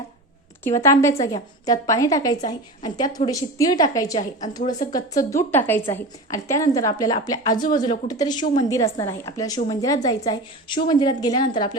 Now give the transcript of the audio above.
किंवा तांब्याचा घ्या, त्यात पाणी टाकायचं आहे आणि त्यात थोडीशी तीळ टाकायची आहे आणि थोडंसं कच्चं दूध टाकायचं आहे. आणि त्यानंतर आपल्याला आपल्या आजूबाजूला कुठेतरी शिवमंदिर असणार आहे, आपल्याला शिवमंदिरात जायचं आहे. शिवमंदिरात गेल्यानंतर आपल्याला